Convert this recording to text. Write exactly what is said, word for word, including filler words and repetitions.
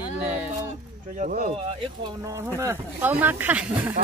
Có mà khăn.